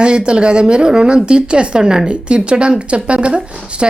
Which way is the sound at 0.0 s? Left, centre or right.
Right.